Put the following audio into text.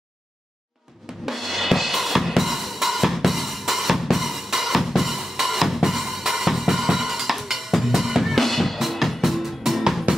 (no speech)